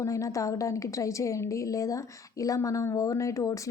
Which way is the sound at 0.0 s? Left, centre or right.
Left.